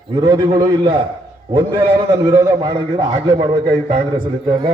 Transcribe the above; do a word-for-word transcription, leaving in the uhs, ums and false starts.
ವಿರೋಧಿಗಳು ಇಲ್ಲ. ಒಂದೇನಾದ್ರು ನಾನು ವಿರೋಧ ಮಾಡಂಗಿದ್ರೆ ಆಗ್ಲೇ ಮಾಡ್ಬೇಕಾಗಿ ಕಾಂಗ್ರೆಸ್ ಅಲ್ಲಿ ಇದ್ದಾಗ.